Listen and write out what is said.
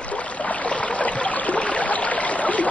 (no speech)